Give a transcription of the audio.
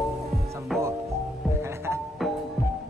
Sembuh.